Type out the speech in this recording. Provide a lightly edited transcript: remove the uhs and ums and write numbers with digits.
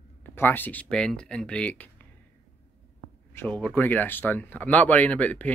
The plastics bend and break. So we're going to get this done. I'm not worrying about the paint.